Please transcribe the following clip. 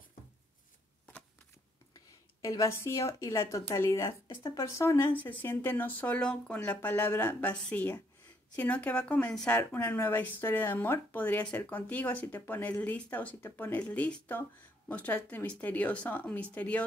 El vacío y la totalidad. Esta persona se siente no solo con la palabra vacía, sino que va a comenzar una nueva historia de amor. Podría ser contigo si te pones lista o si te pones listo, mostrarte misterioso o misteriosa.